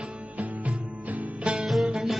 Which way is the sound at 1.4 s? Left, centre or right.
Right.